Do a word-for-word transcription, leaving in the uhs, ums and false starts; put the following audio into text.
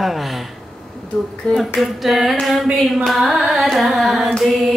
दुख टुटण बीमारां दे।